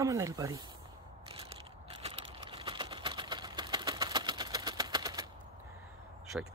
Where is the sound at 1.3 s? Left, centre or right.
Right.